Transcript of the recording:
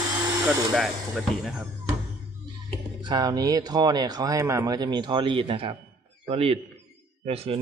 ก็ดูได้ปกตินะครับ คราวนี้ท่อเนี่ยเขาให้มามันก็จะมีท่อรีดนะครับ ท่อรีด ก็คือ